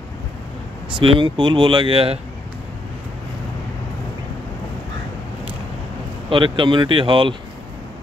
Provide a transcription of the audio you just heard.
Swimming pool बोला गया है और एक कम्युनिटी हॉल।